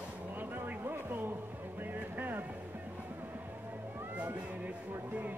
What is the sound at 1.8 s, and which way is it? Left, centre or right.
Music, right.